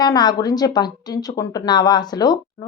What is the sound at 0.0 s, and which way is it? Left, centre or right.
Speech, centre.